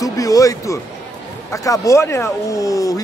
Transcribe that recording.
Sub-8. Acabou, né? O